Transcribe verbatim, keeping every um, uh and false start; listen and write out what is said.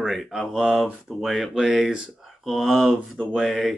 Great. I love the way it lays. I love the way